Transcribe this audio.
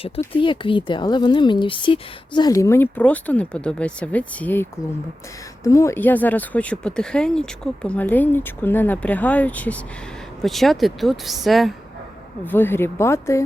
Тут є квіти, але вони мені всі, взагалі, мені просто не подобається вид цієї клумби. Тому я зараз хочу потихенечку, помаленечку, не напрягаючись, почати тут все вигрібати.